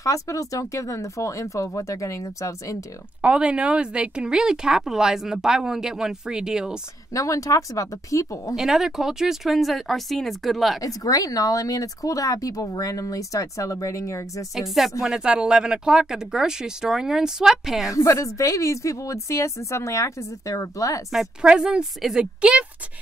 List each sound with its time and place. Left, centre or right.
0.0 s speech: left
3.2 s a woman's voice: centre
7.2 s speech: left
8.5 s speech: centre
10.8 s speech: left
14.5 s speech: centre
15.1 s a woman's voice: centre
17.9 s speech: left
21.4 s a woman's voice: centre